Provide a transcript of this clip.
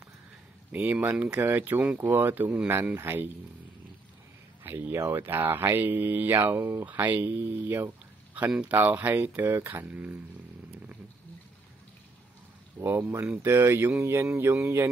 你们可中国东南海，还有大还有还有，很到海的看。我们的永远永远。